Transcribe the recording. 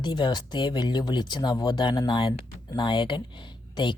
വ്യവസ്ഥയെ വെല്ലുവിളിച്ച നവോത്ഥാന നായകൻ.